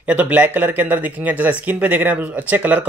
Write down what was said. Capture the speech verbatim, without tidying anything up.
या तो black colour के अंदर दिखेंगे, जैसा स्क्रीन पे देख रहे हैं अच्छे कलर।